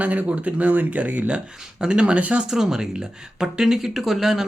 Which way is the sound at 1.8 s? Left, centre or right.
Right.